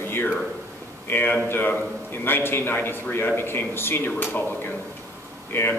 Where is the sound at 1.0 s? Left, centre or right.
Left.